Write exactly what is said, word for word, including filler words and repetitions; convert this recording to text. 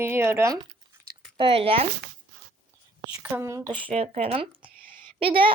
Biliyorum. Böyle. Şu kabını da şuraya koyalım. Bir de.